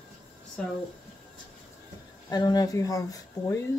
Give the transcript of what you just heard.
So I don't know if you have boys.